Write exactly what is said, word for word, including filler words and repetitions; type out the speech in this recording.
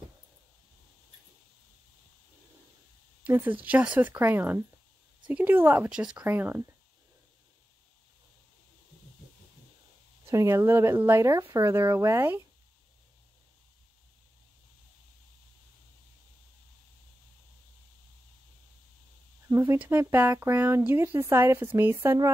This is just with crayon. So you can do a lot with just crayon. So I'm gonna get a little bit lighter further away. I'm moving to my background. You get to decide if it's me sunrise.